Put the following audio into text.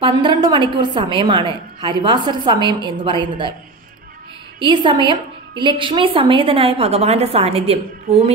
12 മണിക്കൂർ സമയമാണ് ഹരിവാസര സമയം എന്ന് പറയുന്നത്. ഈ സമയം ലക്ഷ്മി സമേതനായ ഭഗവാന്റെ സാന്നിധ്യം ഭൂമി.